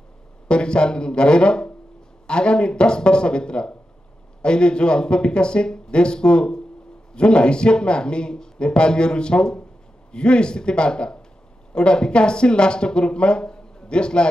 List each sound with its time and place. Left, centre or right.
0.5 s speech: left